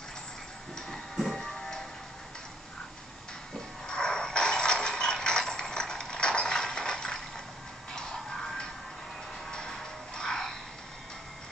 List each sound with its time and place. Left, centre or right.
0.7 s music: centre
3.8 s mechanisms: centre
9.5 s music: centre